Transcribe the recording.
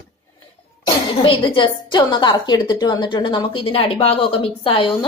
ഇപ്പൊ ഇത് ജസ്റ്റ് ഒന്ന് കറക്കി എടുത്തിട്ട് വന്നിട്ടുണ്ട്. നമുക്ക് ഇതിന്റെ അടിഭാഗമൊക്കെ മിക്സ് ആയോന്ന്.